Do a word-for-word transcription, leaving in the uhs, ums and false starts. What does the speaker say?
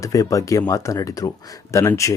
ಮದುವೆ ಬಗ್ಗೆ ಮಾತನಾಡಿದರು. ಧನಂಜಯ್.